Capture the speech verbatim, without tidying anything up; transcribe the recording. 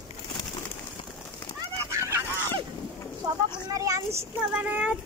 Baba bunları yanlışlıkla bana.